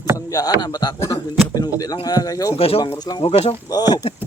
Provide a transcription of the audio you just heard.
Isang biyaan, ah, batako na. Pinuti lang, guys, oh. Okay, so. Bangros lang. Okay, so. Wow.